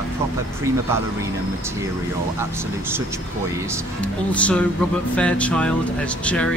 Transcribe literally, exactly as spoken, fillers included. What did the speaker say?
Proper prima ballerina material, absolute such poise. Also Robert Fairchild as Jerry.